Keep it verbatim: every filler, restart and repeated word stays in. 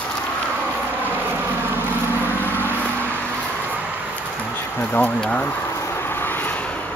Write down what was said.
A gente vai dar uma olhada.